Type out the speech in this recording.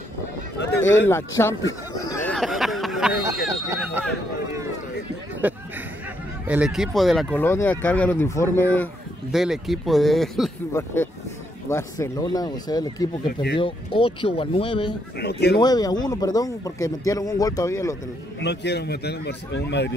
En la Champions. El equipo de la colonia carga el uniforme del equipo de Barcelona, o sea, el equipo que perdió 8 a 9, 9-1, perdón, porque metieron un gol todavía los del... No quiero meter a un Madrid.